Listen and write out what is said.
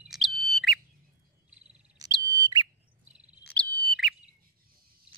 (no speech)